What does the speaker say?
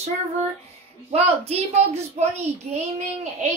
Server. Well, Debugs Bunny Gaming,